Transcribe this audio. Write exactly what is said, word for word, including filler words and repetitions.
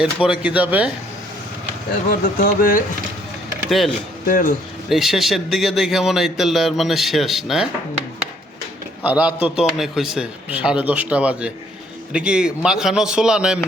এরপরে কি যাবে? এরপর দিতে হবে তেল। তেল। এই শেষের দিকে দেখে মনে হয় এই তেলটার মানে শেষ না? আর রাতও তো অনেক হয়েছে, সাড়ে দশটা বাজে। এটা কি মাখানো ছোলা না এমনি?